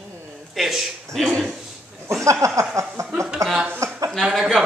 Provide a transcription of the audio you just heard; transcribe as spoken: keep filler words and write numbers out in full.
Ish. Now, now, now, Governor.